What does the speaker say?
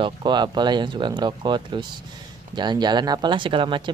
Rokok apalah yang suka ngerokok, terus jalan-jalan apalah segala macam.